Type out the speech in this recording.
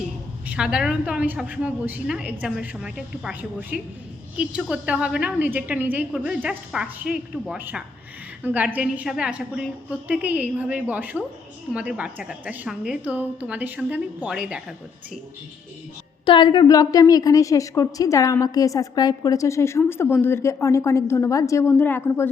সাধারণত আমি সবসময় বসি না, এক্সামের সময়টা একটু পাশে বসি। কিচ্ছু করতে হবে না, ও নিজেরটা নিজেই করবে, জাস্ট পাশে একটু বসা। গার্জেন হিসাবে আশা করি প্রত্যেকেই এইভাবেই বসো তোমাদের বাচ্চা কাচ্চার সঙ্গে। তো তোমাদের সঙ্গে আমি পরে দেখা করছি। তো আজকের ব্লগটি আমি এখানেই শেষ করছি। যারা আমাকে সাবস্ক্রাইব করেছে সেই সমস্ত বন্ধুদেরকে অনেক অনেক ধন্যবাদ। যে বন্ধুরা এখনও পর্যন্ত